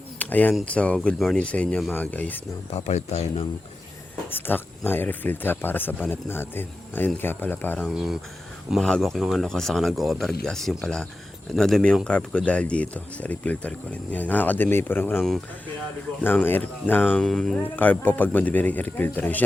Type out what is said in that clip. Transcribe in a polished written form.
Ayan, so good morning sa inyo mga guys, no? Papalit tayo ng stock na air filter para sa banat natin. Ayun, kaya pala parang umahagok yung ano ko saka nag-overgas yung pala. Nadumi yung carb ko dahil dito sa air filter ko rin. Yan, nakakadumi pa rin ng carb po pag madumi rin air filter.